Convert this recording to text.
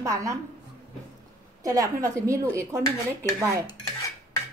บ้านนำ แต่แล้วเพิ่นว่าสิมีลูกอีกคนหนึ่งก็เลยเก็บไว้